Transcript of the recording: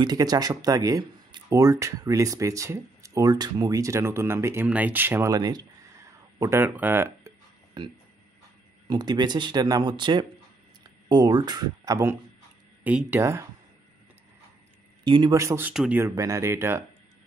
2 থেকে 4 সপ্তাহ আগে ওল্ড রিলিজ পেয়েছে। ওল্ড মুভি, যেটা নতুন নামবে এম নাইট শ্যামালানের, ওটার মুক্তি পেয়েছে, সেটার নাম হচ্ছে ওল্ড। এবং এইটা ইউনিভার্সাল স্টুডিওর ব্যানারে এটা।